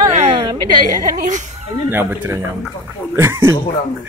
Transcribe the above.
Ah, me de yɛ ni. Nyabotrɛ, nyabotrɛ.